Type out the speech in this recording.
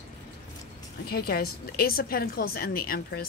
Okay, guys, Ace of Pentacles and the Empress.